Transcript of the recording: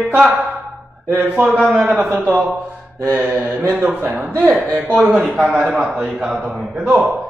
果、そういう考え方すると、めんどくさいので、こういうふうに考えてもらったらいいかなと思うんやけど、